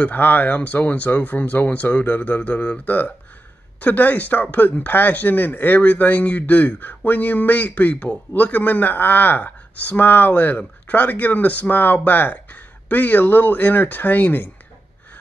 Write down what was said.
Hi, I'm so-and-so from so-and-so, da-da-da-da-da-da. Today, start putting passion in everything you do. When you meet people, look them in the eye, smile at them, try to get them to smile back. Be a little entertaining.